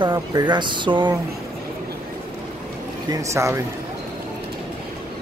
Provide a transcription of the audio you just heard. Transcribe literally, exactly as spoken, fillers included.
Pegaso, quién sabe.